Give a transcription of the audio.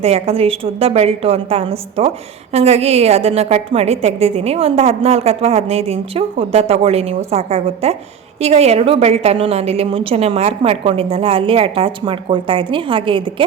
ಯಾಕಂದರೆ ಇಷ್ಟು ಉದ್ದ ಬೆಲ್ಟು ಅಂತ ಅನ್ನಿಸ್ತು, ಹಾಗಾಗಿ ಅದನ್ನು ಕಟ್ ಮಾಡಿ ತೆಗೆದಿದ್ದೀನಿ. ಒಂದು 14 ಅಥವಾ 15 ಇಂಚು ಉದ್ದ ತಗೊಳ್ಳಿ ನೀವು, ಸಾಕಾಗುತ್ತೆ. ಈಗ ಎರಡೂ ಬೆಲ್ಟನ್ನು ನಾನಿಲ್ಲಿ ಮುಂಚೆನೇ ಮಾರ್ಕ್ ಮಾಡ್ಕೊಂಡಿದ್ನಲ್ಲ, ಅಲ್ಲಿ ಅಟ್ಯಾಚ್ ಮಾಡ್ಕೊಳ್ತಾ ಇದ್ದೀನಿ. ಹಾಗೆ ಇದಕ್ಕೆ.